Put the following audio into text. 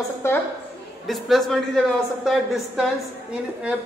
सकता है, डिस्प्लेसमेंट की जगह आ सकता है distance in a.